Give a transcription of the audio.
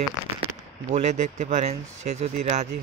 বলে দেখতে পারেন, সে যদি রাজি।